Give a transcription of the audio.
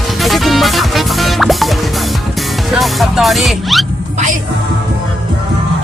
ไอ้ที่คุณมาขับไอ้สัตว์ เอาขับต่อดิ ไป